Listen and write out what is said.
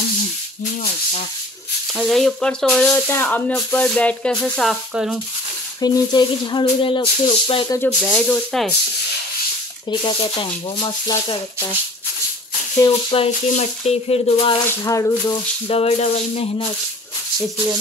नहीं होता। मतलब ये ऊपर सो रहे होते हैं, अब मैं ऊपर बैठ कैसे साफ़ करूँ, फिर नीचे की झाड़ू दे लो, फिर ऊपर का जो बेड होता है फिर क्या कहते हैं वो मसला करता है, फिर ऊपर की मट्टी, फिर दोबारा झाड़ू दो, डबल डबल मेहनत। इसलिए।